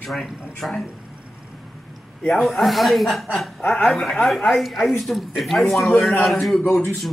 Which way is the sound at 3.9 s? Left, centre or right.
Centre.